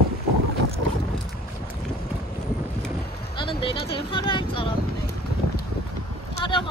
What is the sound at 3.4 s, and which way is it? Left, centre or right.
Vehicle, centre.